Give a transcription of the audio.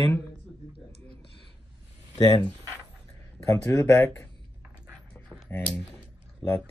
In. Then come through the back and lock